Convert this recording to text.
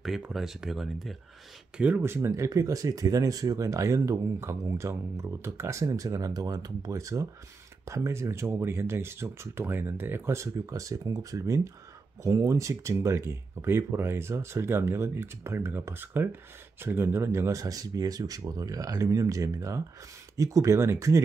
베이퍼라이저 배관인데, 개요를 보시면 LPG 가스의 대단히 수요가 있는 아연도금 가공장으로부터 가스 냄새가 난다고 하는 통보가 있어 판매점의 종업원이 현장에 신속 출동하였는데, 액화석유 가스의 공급 설비인 공온식 증발기, 베이퍼라이저 설계 압력은 1.8메가파스칼, 설계 온도는 영하 42에서 65도, 알루미늄제입니다. 입구 배관에 균열이